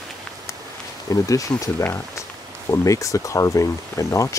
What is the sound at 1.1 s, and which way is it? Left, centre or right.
Speech, left.